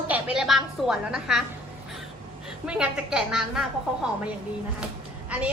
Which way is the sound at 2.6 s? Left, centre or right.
Centre.